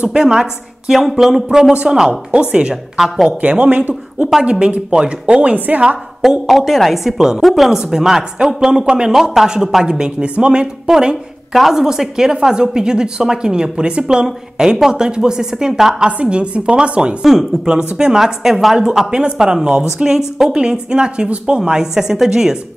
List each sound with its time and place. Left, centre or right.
0.0 s a woman's voice: centre
2.7 s a woman's voice: centre
3.3 s a woman's voice: right
6.4 s a woman's voice: centre
9.1 s a woman's voice: centre
9.8 s a woman's voice: centre
16.1 s a woman's voice: right
17.2 s a woman's voice: centre